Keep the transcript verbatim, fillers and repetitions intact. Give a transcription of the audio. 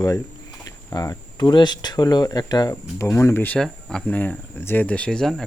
ভাই, ট্যুরিস্ট হলো একটা ভ্রমণ বিষয়। আপনি যে দেশে যান।